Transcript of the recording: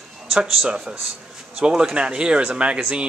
Touch surface. So what we're looking at here is a magazine.